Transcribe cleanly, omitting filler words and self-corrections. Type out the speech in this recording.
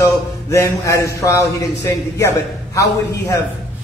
So then at his trial he didn't say anything. Yeah, but how would he have?